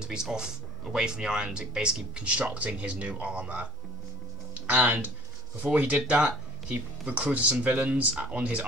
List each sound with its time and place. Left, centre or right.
0.0 s speech: centre
4.6 s speech: right